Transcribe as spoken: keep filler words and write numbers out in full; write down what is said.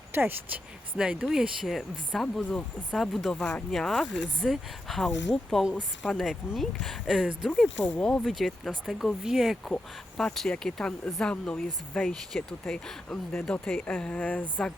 Cześć! Znajduję się w zabudowaniach z chałupą z Panewnik z drugiej połowy dziewiętnastego wieku. Patrzcie, jakie tam za mną jest wejście tutaj do tej e,